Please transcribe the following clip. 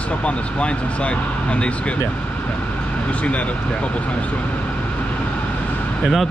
Up on the splines inside and they skip. Yeah. We've seen that a couple times too. And